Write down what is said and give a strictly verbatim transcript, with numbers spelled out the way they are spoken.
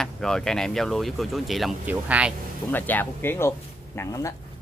Rồi cây này em giao lưu với cô chú anh chị là một triệu hai, cũng là trà Phúc Kiến luôn, nặng lắm đó.